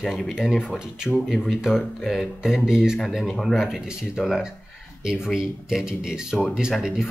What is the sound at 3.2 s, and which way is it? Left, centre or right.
Speech, centre.